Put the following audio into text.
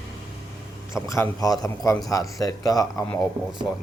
สำคัญพอทำความสะอาดเสร็จก็เอามาอบโอโซน